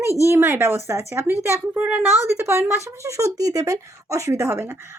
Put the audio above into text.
EMI ব্যবস্থা আছে। আপনি যদি এখন পুরোটা নাও দিতে পারেন, মাসে মাসে শোধ দিয়ে দেবেন, অসুবিধা হবে না।